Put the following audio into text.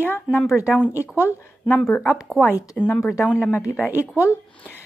Number down equal، number up quite. ال number down لما بيبقى equal.